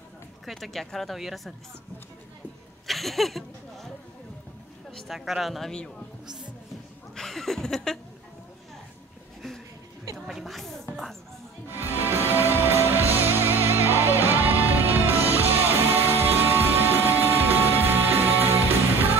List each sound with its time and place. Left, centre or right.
0.5 s speech: centre
2.9 s a sound: centre
4.9 s speech: centre
7.2 s speech: centre
10.1 s music: centre
11.9 s music: right